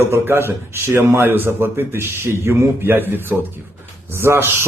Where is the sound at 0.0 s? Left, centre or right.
Right.